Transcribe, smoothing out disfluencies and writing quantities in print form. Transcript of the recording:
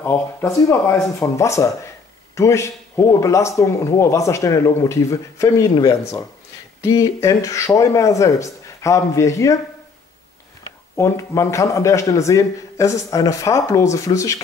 Auch das Überreißen von Wasser durch hohe Belastungen und hohe Wasserstände der Lokomotive vermieden werden soll. Die Entschäumer selbst haben wir hier und man kann an der Stelle sehen, es ist eine farblose Flüssigkeit.